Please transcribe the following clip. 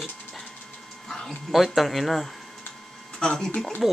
Oy, tang ina. Pang.